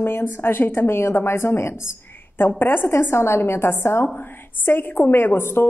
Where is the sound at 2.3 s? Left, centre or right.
Left.